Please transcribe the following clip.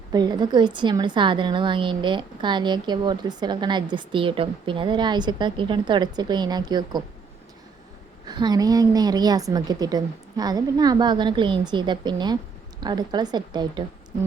അപ്പോൾ ഉള്ളതൊക്കെ വെച്ച് നമ്മൾ സാധനങ്ങൾ വാങ്ങിയതിന്റെ കാലിയാക്കിയ ബോട്ടിൽസിലൊക്കെ അഡ്ജസ്റ്റ് ചെയ്യും കേട്ടോ. പിന്നെ അതൊരാഴ്ചക്കാക്കിയിട്ടാണ് തുടച്ച് ക്ലീനാക്കി വെക്കും. അങ്ങനെ ഞാൻ നേരെ ഗ്യാസുമ്മക്ക് എത്തിയിട്ടു. അത് പിന്നെ ആ ഭാഗം ക്ലീൻ ചെയ്താൽ പിന്നെ അടുക്കള സെറ്റായിട്ടോ.